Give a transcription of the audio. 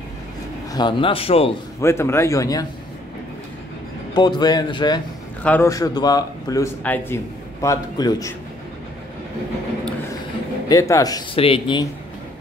Нашел в этом районе под ВНЖ хороший 2 плюс 1 под ключ. Этаж средний.